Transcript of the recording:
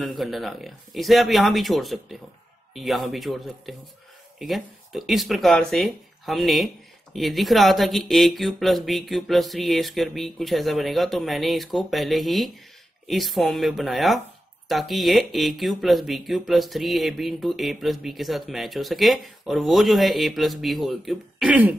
खंडन आ गया। इसे आप यहां भी छोड़ सकते हो, यहां भी छोड़ सकते हो, ठीक है। तो इस प्रकार से हमने ये दिख रहा था कि a cube plus b cube plus 3a square b कुछ ऐसा बनेगा, तो मैंने इसको पहले ही इस फॉर्म में बनाया ताकि ये a cube plus b cube plus 3ab into a plus b के साथ मैच हो सके और वो जो है a plus b whole cube।